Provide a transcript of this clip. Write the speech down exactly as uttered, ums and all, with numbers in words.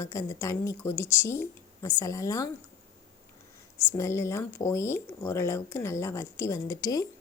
நமக்கு அந்த தண்ணி கொதித்து மசாலாலாம் ஸ்மெல்லாம் போய் ஓரளவுக்கு நல்லா வற்றி வந்துட்டு.